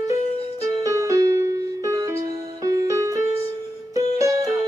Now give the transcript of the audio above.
(no speech)